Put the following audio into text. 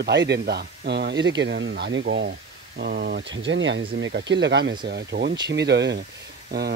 봐야 된다, 이렇게는 아니고 천천히 아니습니까? 길러가면서 좋은 취미를.